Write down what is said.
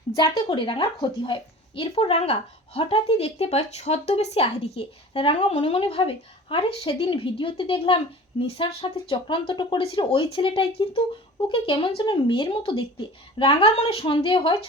যাতে করে রাঙার ক্ষতি হয়। এরপর রাঙা হঠাৎই দেখতে পায় ছদ্মবেশী আহিরিকে। রাঙা মনে মনে ভাবে, আরে সেদিন ভিডিওতে দেখলাম নিশার সাথে চক্রান্তটা করেছিল ওই ছেলেটাই, কিন্তু ওকে কেমন যেন মেয়ের মতো দেখতে। রাঙার মনে সন্দেহ হয়।